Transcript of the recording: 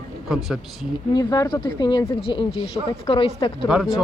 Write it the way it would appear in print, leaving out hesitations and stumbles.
koncepcji. Nie warto tych pieniędzy gdzie indziej szukać, skoro jest tak trudno. Bardzo.